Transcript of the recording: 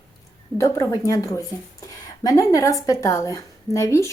Доброго дня, друзі! Мене не раз питали, навіщо